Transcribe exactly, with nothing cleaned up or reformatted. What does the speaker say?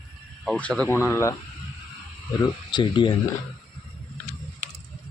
ഔഷധ ഗുണമുള്ള ഒരു ചെടിയാണ്.